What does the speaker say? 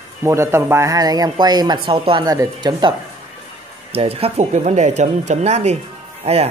Một là tập bài, hai là anh em quay mặt sau toan ra để chấm tập, để khắc phục cái vấn đề chấm nát đi. Ai à.